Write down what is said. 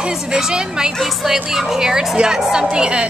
His vision might be slightly impaired, so that's something